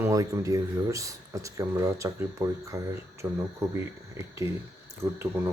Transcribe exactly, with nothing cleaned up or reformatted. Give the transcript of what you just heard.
আসসালামু আলাইকুম dear viewers, আজকে আমরা চাকরির পরীক্ষার জন্য খুবই একটি গুরুত্বপূর্ণ।